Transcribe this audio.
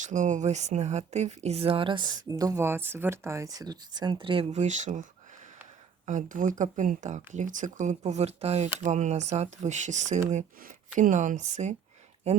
Весь негатив і зараз до вас звертається. Тут в центрі вийшов двойка пентаклів. Це коли повертають вам назад вищі сили фінанси.